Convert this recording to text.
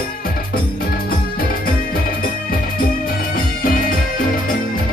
(no speech)